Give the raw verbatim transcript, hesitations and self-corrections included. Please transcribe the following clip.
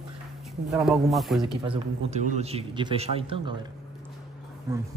Vou gravar alguma coisa aqui, fazer algum conteúdo de, de fechar então, galera. Mano.